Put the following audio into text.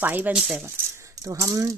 5 and 7। तो हम